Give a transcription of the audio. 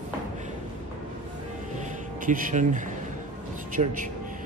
Kirchen, church.